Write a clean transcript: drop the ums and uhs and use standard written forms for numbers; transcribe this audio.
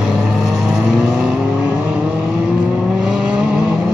(no speech)